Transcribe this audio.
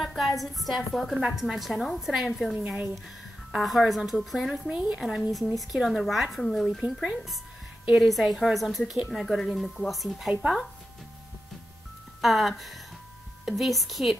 Up guys, it's Steph. Welcome back to my channel. Today I'm filming a horizontal plan with me, and I'm using this kit on the right from Lily Pinkprints. It is a horizontal kit and I got it in the glossy paper. This kit